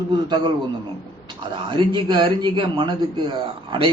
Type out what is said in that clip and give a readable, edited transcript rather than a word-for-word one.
புது தகவல் வந்துன்னு இருக்கும். அதை அறிஞ்சிக்க அறிஞ்சிக்க மனதுக்கு.